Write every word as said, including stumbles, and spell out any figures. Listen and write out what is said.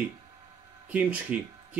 Kimchi.